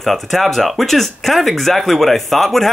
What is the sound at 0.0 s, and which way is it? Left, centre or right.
Speech, centre.